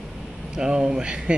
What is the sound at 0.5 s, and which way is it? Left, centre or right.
Speech, centre.